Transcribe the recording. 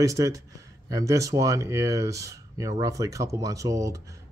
It, and this one is, you know, roughly a couple months old.